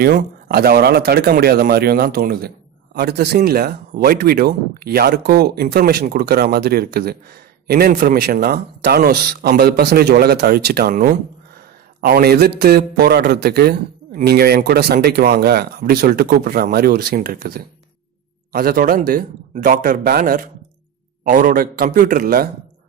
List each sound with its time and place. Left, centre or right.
0.0 s a man's voice: right